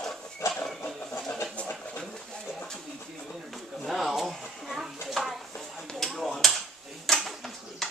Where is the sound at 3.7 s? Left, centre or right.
Centre.